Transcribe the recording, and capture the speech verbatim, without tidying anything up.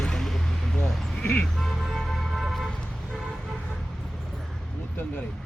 பங்கு பெற்றிருக்கின்ற ஊத்தங்கரை.